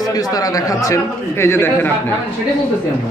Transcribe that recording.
Excuse তারা দেখাচ্ছেন, এই যে দেখেন আপনি। সেটাই বলতেছি আমরা।